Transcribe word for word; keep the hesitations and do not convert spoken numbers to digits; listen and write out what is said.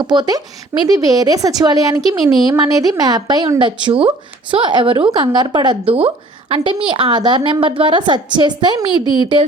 పోతే మీది వేరే సచివాలయానికి మీ నేమ్ అనేది మ్యాప్ అయి ఉండొచ్చు. సో ఎవరు కంగారు పడద్దు. అంటే మీ ఆధార్ నెంబర్ ద్వారా సెర్చ్ చేస్తే మీ డీటెయిల్స్.